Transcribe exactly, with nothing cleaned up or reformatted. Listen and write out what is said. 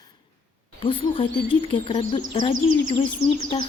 Послухайте, дітки, як раду- радіють весні птахи.